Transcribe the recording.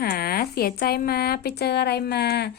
หาเสียใจมาไปเจออะไรมา